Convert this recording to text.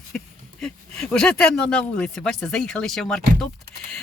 Уже темно на вулиці. Бачите, заїхали ще в Маркетопт.